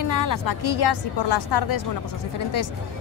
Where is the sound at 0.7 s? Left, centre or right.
Left.